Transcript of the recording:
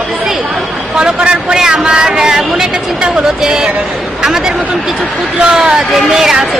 করতেছি। ফলো করার পরে আমার মনে একটা চিন্তা হলো যে আমাদের মতন কিছু ক্ষুদ্র যে মেয়েরা আছে।